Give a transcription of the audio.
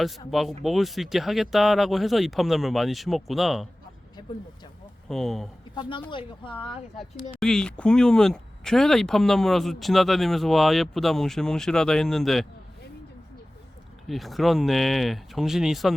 먹을 수 있게 하겠다라고 해서 이팝나무를 많이 심었구나. 배불리 먹자고. 어. 이팝나무가 이렇게 화하게 잘 피면 여기 이 구미 오면 죄다 이팝나무라서 지나다니면서 와 예쁘다 몽실몽실하다 했는데 그렇네. 정신이 있었네.